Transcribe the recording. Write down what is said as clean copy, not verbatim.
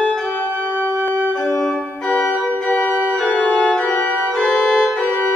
(no speech)